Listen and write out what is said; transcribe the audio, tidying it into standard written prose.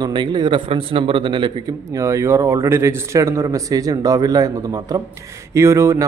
ഉണ്ടെങ്കിൽ ഈ reference number തന്നെ ലഭിക്കും. You are already registered എന്നൊരു മെസ്സേജ് ഉണ്ടാവില്ല എന്നത് മാത്രം. ഈ ഒരു